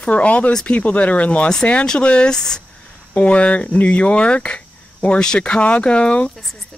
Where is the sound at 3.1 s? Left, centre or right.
Left.